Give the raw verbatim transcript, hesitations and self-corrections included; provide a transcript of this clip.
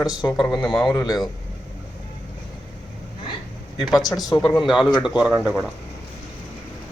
సూపర్గా ఉంది, మామూలుగా లేదు. ఈ పచ్చడి సూపర్గా ఉంది ఆలుగడ్డ కూర కంటే కూడా.